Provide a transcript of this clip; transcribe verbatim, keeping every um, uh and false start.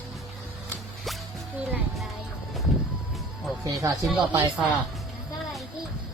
มีหลายลายอยู่ โอเคค่ะ ชิ้นต่อไปค่ะ แล้วก็ลายที่